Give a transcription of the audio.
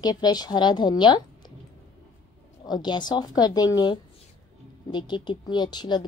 के फ्रेश हरा धनिया और गैस ऑफ कर देंगे। देखिए कितनी अच्छी लग।